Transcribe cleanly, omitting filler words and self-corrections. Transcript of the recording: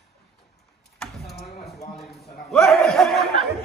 Assalamualaikum, Mas. Waalaikumsalam.